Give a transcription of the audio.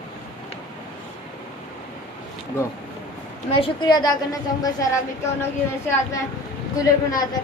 मैं शुक्रिया अदा करना चाहूँगा सर आमिर का, उन्होंने की वजह से आज मैं कूलर बना।